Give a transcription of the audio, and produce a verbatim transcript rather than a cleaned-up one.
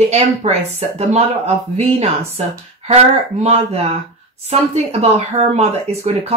The Empress, the mother of Venus, her mother, something about her mother is going to come.